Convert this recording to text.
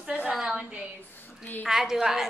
Says that nowadays. I do.